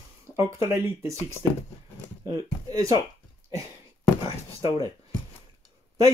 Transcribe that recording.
Akta dig lite Sixten. Så. Står det.